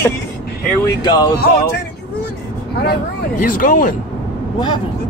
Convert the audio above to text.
Here we go, though. Oh, Jaden, you ruined it. How'd I ruin it? He's going. What happened?